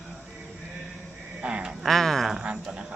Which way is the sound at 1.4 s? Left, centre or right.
Right.